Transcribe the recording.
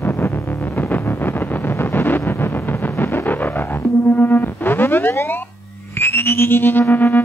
(no speech)